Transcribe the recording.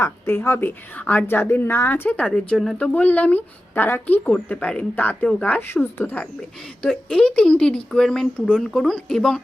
থাকতে হবে। আর যাদের না আছে তাদের জন্য তো বললামই তারা কি করতে পারেন, তাতেও গাছ সুস্থ থাকবে। তো এই তিনটি রিকোয়ারমেন্ট পূরণ করুন এবং